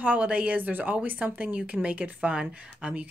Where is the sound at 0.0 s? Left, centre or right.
Right.